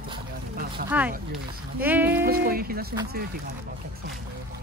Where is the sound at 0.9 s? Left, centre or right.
Centre.